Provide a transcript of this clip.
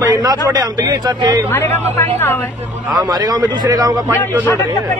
भाई ना छोड़े, हम तो ये चाहते हैं। हमारे गांव में पानी ना आवे। हाँ, हमारे गांव में दूसरे गांव का पानी क्यों जोड़ रहे हैं?